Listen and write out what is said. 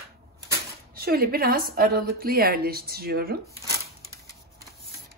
Şöyle biraz aralıklı yerleştiriyorum.